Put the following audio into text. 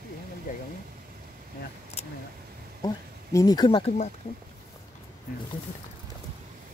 พี่ให้มันใหญ่กว่านี้ เนี่ย โอ้ยนี่ขึ้นมาขึ้นมา